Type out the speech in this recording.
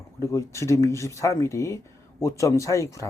그리고 지름이 24mm, 5.42g.